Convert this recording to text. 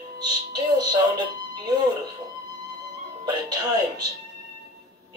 Still sounded beautiful, but at times.